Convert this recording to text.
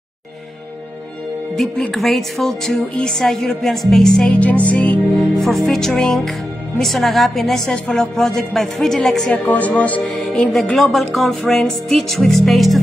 Deeply grateful to ESA, European Space Agency, for featuring Mission Agapi and SOS for Love project by 3Dyslexia Cosmos in the global conference Teach with Space.